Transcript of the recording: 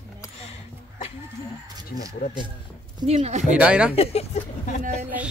Chino, apúrate. Mira, mira.